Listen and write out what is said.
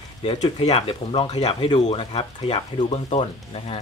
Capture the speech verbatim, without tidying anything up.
เดี๋ยวจุดขยับเดี๋ยวผมลองขยับให้ดูนะครับ ขยับให้ดูเบื้องต้นนะฮะ